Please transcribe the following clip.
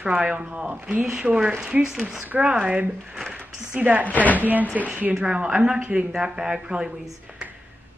Try on haul. Be sure to subscribe to see that gigantic Shein try on haul. I'm not kidding, that bag probably weighs